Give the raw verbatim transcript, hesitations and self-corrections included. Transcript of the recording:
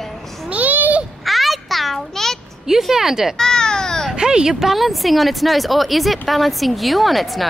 Me, I found it. You found it. Oh. Hey, you're balancing on its nose, or is it balancing you on its nose?